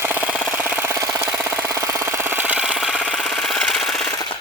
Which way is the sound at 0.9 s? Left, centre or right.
Right.